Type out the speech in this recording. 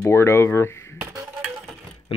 Board over. And